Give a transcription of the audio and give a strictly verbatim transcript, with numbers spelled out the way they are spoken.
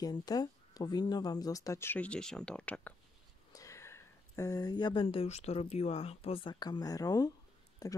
Gięte, powinno Wam zostać sześćdziesiąt oczek. Ja będę już to robiła poza kamerą. Także